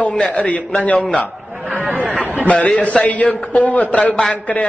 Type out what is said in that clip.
មអ្នករៀបណាញោមណា។ បើរាសីយើងខ្ពស់ វាត្រូវបានគ្រែ។